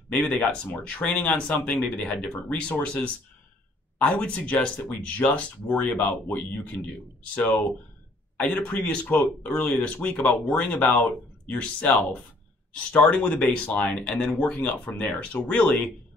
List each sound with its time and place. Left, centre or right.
0.1 s speech: centre